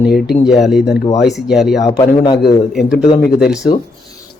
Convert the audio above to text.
Editing చేయాలి, దానికి voice చేయాలి. ఆ పని కూడా నాకు ఎంత ఉంటుందో మీకు తెలుసు.